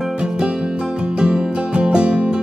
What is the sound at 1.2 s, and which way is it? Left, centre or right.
Music, centre.